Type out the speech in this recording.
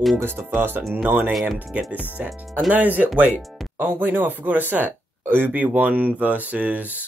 August the 1st at 9 AM to get this set. And that is it. Wait. Oh, wait, no, I forgot a set. Obi-Wan versus